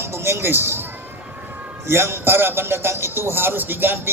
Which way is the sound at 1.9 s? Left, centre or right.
Right.